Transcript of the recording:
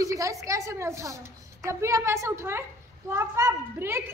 Guys कैसे मैं उठा रहा हूँ, जब भी आप ऐसे उठाएं तो आपका ब्रेक।